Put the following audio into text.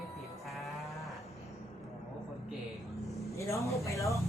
ติ๋มค่ะ โอ้คนเก่ง ไม่ร้องลูกไม่ร้อง